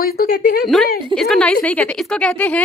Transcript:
इसको कहते हैं, इसको नाइस नहीं कहते, इसको कहते हैं।